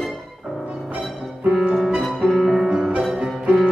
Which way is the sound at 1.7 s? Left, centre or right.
Centre.